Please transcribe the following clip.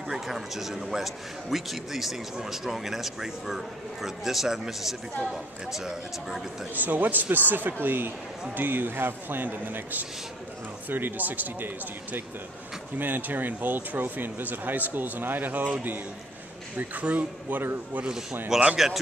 Great conferences in the West. We keep these things going strong, and that's great for this side of Mississippi football. It's a very good thing. So what specifically do you have planned in the next 30 to 60 days? Do you take the Humanitarian Bowl Trophy and visit high schools in Idaho? Do you recruit? What are the plans? Well, I've got two.